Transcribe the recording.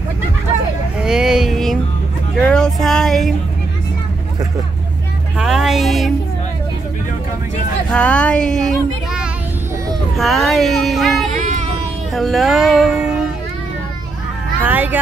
Hey, girls, hi. Hi. Hi. Hi. Hello. Hi.